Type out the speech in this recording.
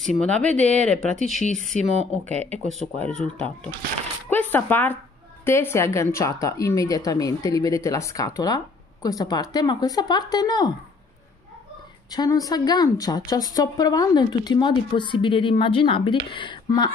Da vedere, praticissimo. Ok, e questo qua è il risultato. Questa parte si è agganciata immediatamente, lì vedete la scatola, questa parte, ma questa parte no, cioè non si aggancia. Cioè, sto provando in tutti i modi possibili ed immaginabili, ma